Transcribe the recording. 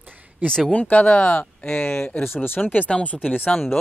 Y según cada resolución que estamos utilizando,